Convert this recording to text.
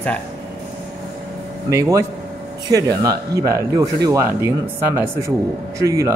在美国确诊了166万0345，治愈了。